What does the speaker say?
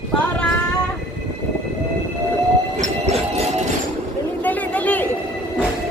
Para! Dali, dali, dali!